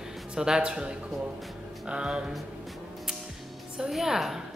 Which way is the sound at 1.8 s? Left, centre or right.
Right.